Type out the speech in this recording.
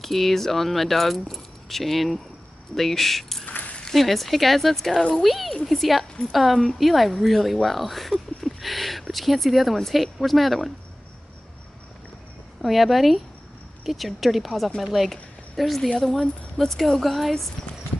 Keys on my dog chain leash. Anyways, hey guys, let's go. Wee! We can see Eli really well. But you can't see the other ones. Hey, where's my other one? Oh yeah, buddy? Get your dirty paws off my leg. There's the other one. Let's go, guys.